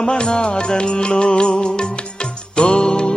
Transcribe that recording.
నాదంలో. ఓ.